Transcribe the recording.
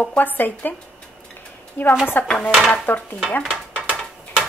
Poco aceite y vamos a poner una tortilla.